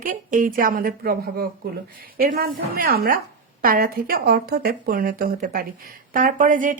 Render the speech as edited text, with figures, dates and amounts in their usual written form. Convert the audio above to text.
এই যে আমাদের প্রভাবকগুলো, এর মাধ্যমে আমরা প্যারা থেকে অর্থতে পরিণত হতে পারি। তারপরে যে